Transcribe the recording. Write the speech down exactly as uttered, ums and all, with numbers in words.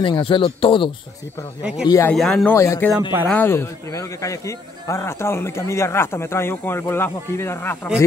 En el suelo todos. Sí, pero sí, y allá no, allá quedan parados. El primero que cae aquí, arrastrado, no me que a mí de arrastra, me traen yo con el bolazo aquí de arrastra. Sí.